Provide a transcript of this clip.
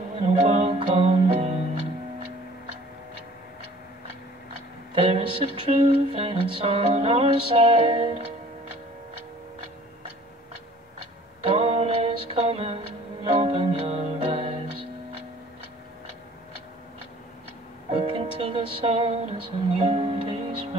In a world gone mean. There is a truth and it's on our side. Dawn is coming, open your eyes. Look into the sun as a new day's